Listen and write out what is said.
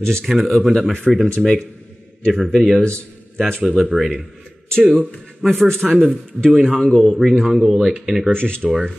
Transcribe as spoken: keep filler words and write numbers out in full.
It just kind of opened up my freedom to make different videos. That's really liberating. Two, my first time of doing Hangul, reading Hangul like in a grocery store.